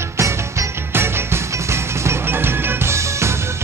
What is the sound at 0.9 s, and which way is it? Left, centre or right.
Music, right.